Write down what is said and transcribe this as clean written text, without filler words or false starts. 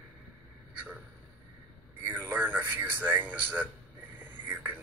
So you learn a few things that you can.